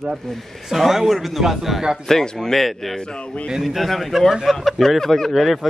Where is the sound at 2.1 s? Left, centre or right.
Centre.